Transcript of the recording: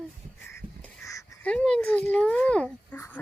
Muaj ntsis hlub.